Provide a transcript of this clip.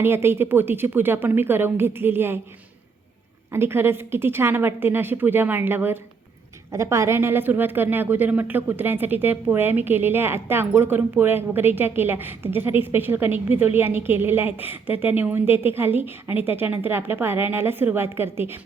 आणि आता इथे पोतीची पूजा पण मी करवून घेतलेली आहे. आणि खरंच किती छान वाटते ना अशी पूजा मांडल्यावर. आता पारायणाला सुरुवात करण्या अगोदर म्हटलं कुत्र्यांसाठी त्या पोळ्या मी केलेल्या आहे. आत्ता आंघोळ करून पोळ्या वगैरे ज्या केल्या त्यांच्यासाठी स्पेशल कणिक भिजवली आणि केलेल्या आहेत, तर त्या नेऊन देते खाली आणि त्याच्यानंतर आपल्या पारायणाला सुरुवात करते.